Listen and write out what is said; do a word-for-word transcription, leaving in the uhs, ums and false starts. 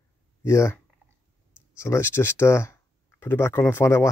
Yeah. So let's just uh, put it back on and find out what